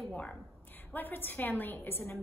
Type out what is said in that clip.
Warm. Lefferts Family is an